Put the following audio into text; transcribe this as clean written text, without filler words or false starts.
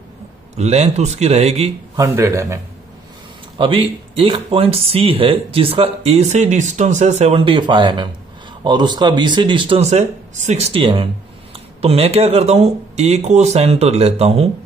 Length उसकी रहेगी 100 mm। अभी एक पॉइंट C है जिसका A से डिस्टेंस है 75 mm और उसका B से डिस्टेंस है 60 mm। तो मैं क्या करता हूं, A को सेंटर लेता हूं।